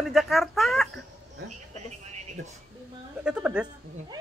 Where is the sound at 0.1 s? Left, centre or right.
Centre.